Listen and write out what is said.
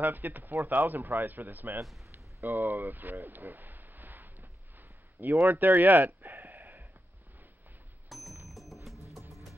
Have to get the 4,000 prize for this, man. Oh, that's right. Yeah. You aren't there yet.